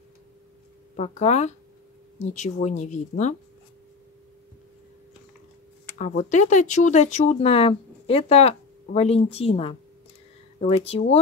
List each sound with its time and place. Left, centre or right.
0.9 s speech: left
5.9 s speech: left